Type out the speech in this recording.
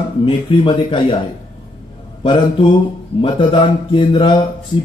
मेखळीमध्ये काही आहे, परंतु मतदान केंद्राची.